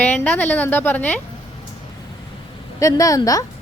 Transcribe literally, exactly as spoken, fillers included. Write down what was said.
വേണ്ടാന്നല്ലേ നന്ദാ പറഞ്ഞേ? ഇതെന്താ നന്ദാ?